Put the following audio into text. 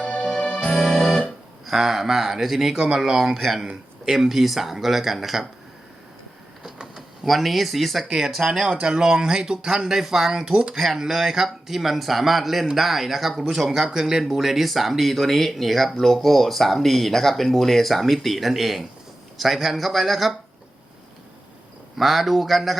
มาเดี๋ยวทีนี้ก็มาลองแผ่น MP3 ก็แล้วกันนะครับ วันนี้ศรีสะเกษ Channel จะลองให้ทุกท่านได้ฟังทุกแผ่นเลยครับ ที่มันสามารถเล่นได้นะครับ คุณผู้ชมครับ เครื่องเล่น Blu-ray Disc 3D ตัวนี้นี่ครับโลโก้ 3D นะครับ เป็น Blu-ray 3มิตินั่นเอง ใส่แผ่นเข้าไปแล้วครับ มาดูกันนะครับ